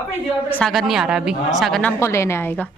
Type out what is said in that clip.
सागर नहीं आ रहा अभी, सागर ना हमको लेने आएगा।